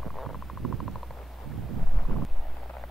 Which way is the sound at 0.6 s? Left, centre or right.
Centre.